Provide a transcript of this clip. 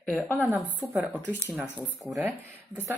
Ona nam super oczyści naszą skórę. Wystarczy